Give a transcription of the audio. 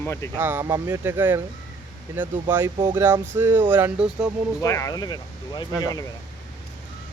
ആ, മമ്മി ഒറ്റക്കായാണ്. പിന്നെ Dubai programmes 2 ദിവസത്തോ 3 ദിവസത്തോ. അതല്ലേ വരാം, ദുബായ് പോയി വരാം.